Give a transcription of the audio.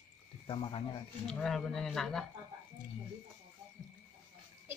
Kita makannya kayak gini. Malah bener enak lah.